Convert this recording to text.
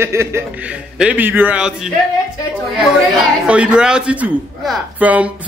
AB be royalty. Oh, you be royalty too? Yeah. From.